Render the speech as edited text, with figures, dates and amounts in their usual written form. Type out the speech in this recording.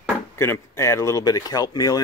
Gonna add a little bit of kelp meal